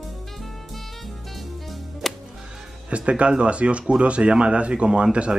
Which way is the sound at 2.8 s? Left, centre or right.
Right.